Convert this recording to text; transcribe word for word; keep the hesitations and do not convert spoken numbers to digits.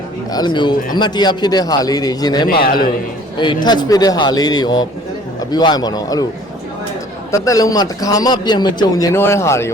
အဲ့လိုမျိုးအမှတ်တရဖြစ်တဲ့ဟာလေးတွေရင်ထဲမှာအဲ့လိုအေး touch ဖြစ်တဲ့ဟာလေးတွေရောပြီးသွားရင်ပေါ့နော်အဲ့လိုတသက်လုံးမှာတခါမှပြန်မကြုံချင်တော့တဲ့ဟာတွေ။